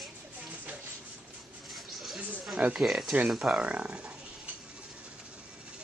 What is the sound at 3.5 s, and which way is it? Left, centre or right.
Speech, right.